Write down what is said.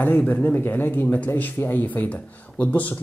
علي برنامج علاجي ما تلاقيش فيه اي فايده، وتبص.